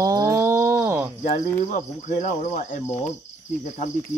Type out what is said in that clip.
อย่าลืมว่าผมเคยเล่าแล้วว่าไอ้หมอที่จะทำพิธี